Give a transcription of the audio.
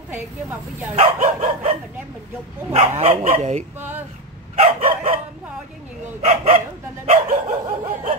Thiệt nhưng mà bây giờ lỡ rồi mình đem mình dục của mình. Dạ đúng rồi chị. Mình phải ôm thôi chứ nhiều người cũng hiểu người ta lên.